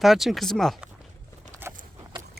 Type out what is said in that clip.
Tarçın kızım al.